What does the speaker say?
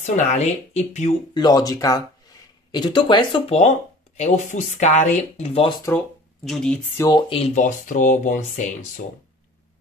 Razionale e più logica. E tutto questo può offuscare il vostro giudizio e il vostro buonsenso.